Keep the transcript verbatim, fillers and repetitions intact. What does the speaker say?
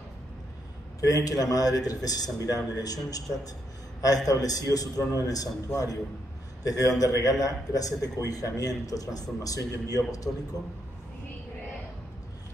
¿Creen que la Madre tres veces admirable de Schoenstatt ha establecido su trono en el santuario, desde donde regala gracias de cobijamiento, transformación y envío apostólico? Sí, creo.